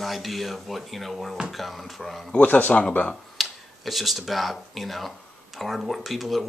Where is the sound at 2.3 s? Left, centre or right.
Left.